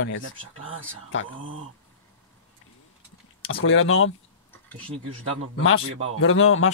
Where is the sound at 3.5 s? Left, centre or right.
Left.